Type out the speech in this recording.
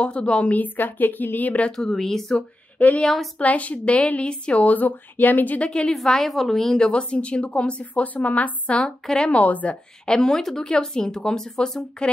Do almíscar que equilibra tudo isso. Ele é um splash delicioso e à medida que ele vai evoluindo, eu vou sentindo como se fosse uma maçã cremosa. É muito do que eu sinto, como se fosse um